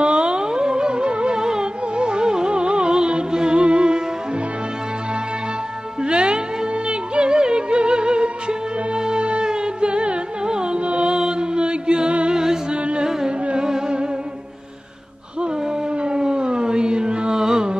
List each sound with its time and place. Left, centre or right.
0.0 s music: right
1.4 s music: right
6.0 s music: right
11.1 s mantra: right
12.3 s music: centre
13.7 s music: right
16.0 s music: right